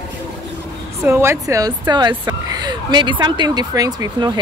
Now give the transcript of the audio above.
So what else? Tell us maybe something different we've not heard.